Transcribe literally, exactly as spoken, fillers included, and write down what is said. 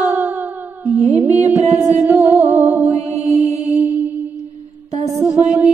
ییٚمہِ پرٛزنووُے تس وَنہِ۔